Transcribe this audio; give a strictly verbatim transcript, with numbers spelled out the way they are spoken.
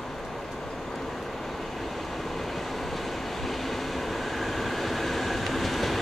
(no speech)